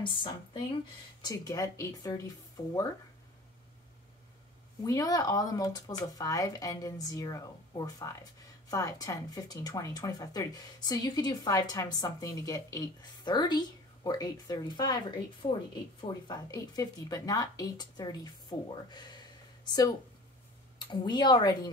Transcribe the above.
Something to get 834. We know that all the multiples of 5 end in 0 or 5. 5, 10, 15, 20, 25, 30. So you could do 5 times something to get 830 or 835 or 840, 845, 850, but not 834. So we already